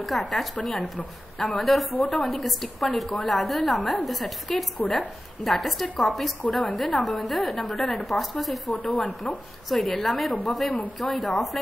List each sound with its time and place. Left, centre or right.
0.0 s a woman's voice: centre